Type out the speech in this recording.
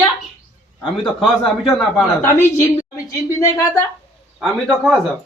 અમે તો ખાસ, અમે જો ના પાડે. તમે જીન બી નહીં ખાતા? અમે તો ખાસ.